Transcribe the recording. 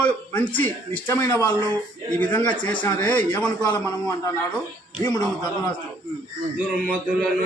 మంచి ఇష్టమైన వాళ్ళు ఈ విధంగా చేసినారే, ఏమనుకోవాలి మనము అంటున్నాడు భీముడు ధర్మరాజుతో. దుర్మతులను.